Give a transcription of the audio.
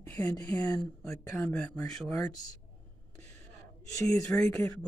Hand-to-hand, like combat martial arts. She is very capable.